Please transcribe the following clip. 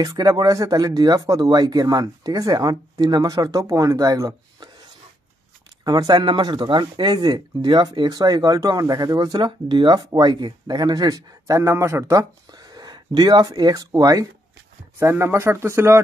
X কেটা পড়ে আছে, তাহলে ডি অফ কত? ওয়াই কে এর মান, ঠিক আছে? আমার 3 নম্বর শর্ত প্রমাণিত হয়ে গেল। আমার 4 নম্বর শর্ত, কারণ এই যে d of x y equal to আমার দেখাতে বলছিল D of Y কে, দেখানো শেষ। 4 নম্বর শর্ত D of x Y, 4 নম্বর শর্ত ছিল।